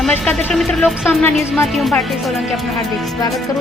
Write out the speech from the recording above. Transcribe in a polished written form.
નમસ્કાર દર્શક મિત્રો, લોકસામના ન્યૂઝમાંથી હું ભારતી સોલંકી આપનું હાર્દિક સ્વાગત કરું.